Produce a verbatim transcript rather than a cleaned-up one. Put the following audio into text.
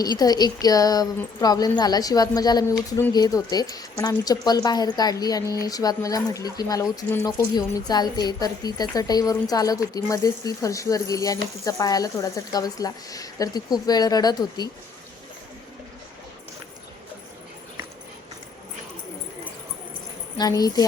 इथं एक प्रॉब्लेम झाला. शिवात्मजाला मी उचलून घेत होते, पण आम्ही चप्पल बाहेर काढली आणि शिवात्मजा म्हटली की मला उचलून नको घेऊ, मी चालते. तर ती त्या चटईवरून चालत होती, मध्येच ती फरशीवर गेली आणि तिच्या पायाला थोडा चटका बसला, तर ती खूप वेळ रडत होती. आणि इथे.